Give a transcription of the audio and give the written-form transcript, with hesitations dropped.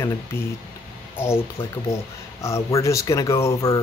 Going to be all applicable. We're just going to go over